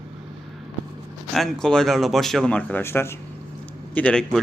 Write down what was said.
En kolaylarla başlayalım arkadaşlar. Giderek böyle.